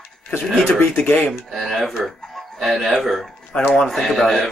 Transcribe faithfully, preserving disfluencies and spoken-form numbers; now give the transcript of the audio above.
Because we need to beat the game. And ever. And ever. I don't want to think about it.